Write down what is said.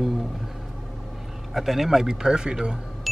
I think that might be perfect though.